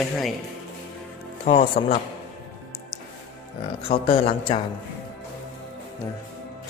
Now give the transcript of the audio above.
ให้ ท่อสำหรับ เคาน์เตอร์ล้างจาน นะ